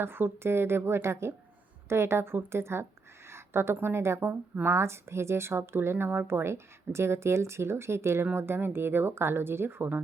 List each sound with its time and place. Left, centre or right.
0.0 s a woman's voice: right